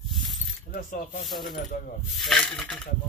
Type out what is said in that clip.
حالا صافا سر مردمی وارد.